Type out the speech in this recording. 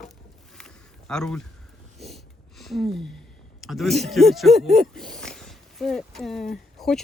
А руль? А дивись, скільки рычагов. Це хочу.